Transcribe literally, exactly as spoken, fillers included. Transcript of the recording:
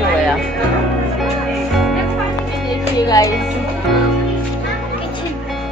हो गया। ये देखिए गाइस।